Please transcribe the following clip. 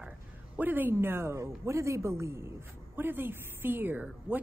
What do they know? What do they believe? What do they fear? What